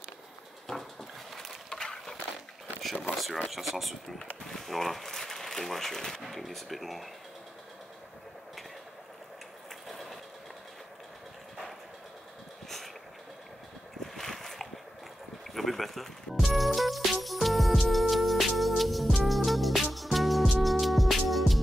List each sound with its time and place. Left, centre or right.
1.3 s a sound: centre
1.7 s a sound: centre
2.8 s a sound: centre
3.4 s speech: centre
9.8 s train: centre
12.6 s vehicle: centre
14.1 s boat: centre
15.5 s speech: centre
16.4 s music: centre